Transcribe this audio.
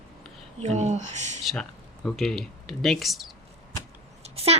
Yosh. Sha. Okay, the next. Sa.